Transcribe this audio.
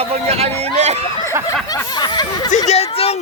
Abang niya kanina eh. Si Jetsong!